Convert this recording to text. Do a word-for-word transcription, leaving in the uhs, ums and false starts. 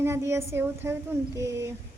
એના દિવસે એવું થયું હતું ને કે.